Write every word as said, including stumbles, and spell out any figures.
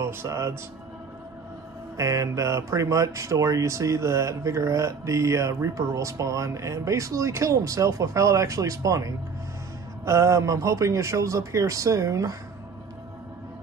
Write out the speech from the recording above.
Both sides. And uh, pretty much to where you see that Vigoroth, the uh, Reaper will spawn and basically kill himself without actually spawning. Um, I'm hoping it shows up here soon.